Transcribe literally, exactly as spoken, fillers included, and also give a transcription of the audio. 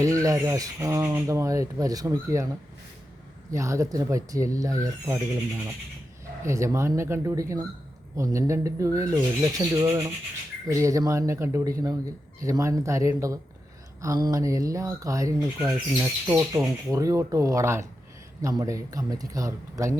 എല്ലാവരും അശ്രാന്തമായിട്ട് പരിശ്രമിക്കുകയാണ്. യാഗത്തിന് പറ്റിയ എല്ലാ ഏർപ്പാടുകളും വേണം. യജമാനനെ കണ്ടുപിടിക്കണം. ഒന്നും രണ്ടും രൂപയല്ല, ഒരു ലക്ഷം രൂപ വേണം ഒരു യജമാനനെ കണ്ടുപിടിക്കണമെങ്കിൽ, യജമാനൻ തരേണ്ടത്. അങ്ങനെ എല്ലാ കാര്യങ്ങൾക്കുമായിട്ട് നെട്ടോട്ടവും കുറിയോട്ടവും ഓടാൻ നമ്മുടെ കമ്മിറ്റിക്കാർ തുടങ്ങി.